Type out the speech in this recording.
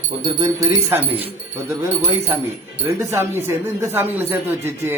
ஒருத்தர் பேர் பெரியசாமி, ஒருத்தர் பேர் கோயிசாமி. ரெண்டு சாமியும் சேர்ந்து இந்த சாமிகளை சேர்த்து வச்சிச்சு.